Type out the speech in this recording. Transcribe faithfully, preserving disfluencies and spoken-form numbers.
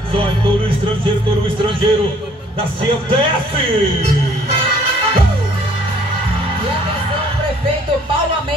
Só touro estrangeiro, touro estrangeiro da C T S. E atenção, prefeito Paulo Amém.